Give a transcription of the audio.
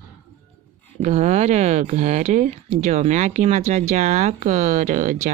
घर घर, जौ में आ की मात्रा जा कर जा।